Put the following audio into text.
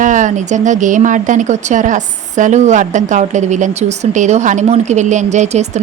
నిజంగా గేమ్ ఆడడానికి వచ్చారా అస్సలు అర్థం కావట్లేదు. వీళ్ళని చూస్తుంటే ఏదో హనీమూన్కి వెళ్ళి ఎంజాయ్ చేస్తున్న.